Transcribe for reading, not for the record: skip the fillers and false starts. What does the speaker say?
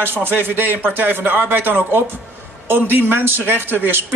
Van VVD en Partij van de Arbeid dan ook op om die mensenrechten weer.